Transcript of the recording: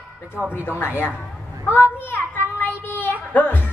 แล้วชอบพี่ตรงไหนอ่ะ เพราะว่าพี่อะจังไรดี เออ